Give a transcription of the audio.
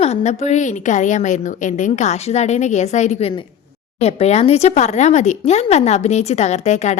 വന്നപ്പോഴേ എനിക്കറിയാമായിരുന്നു എന്തെങ്കിലും കാശ് തടയുന്ന കേസായിരിക്കുമെന്ന്. എപ്പോഴാന്ന് വെച്ചാൽ പറഞ്ഞാൽ മതി, ഞാൻ വന്ന് അഭിനയിച്ച് തകർത്തേക്കാടാ.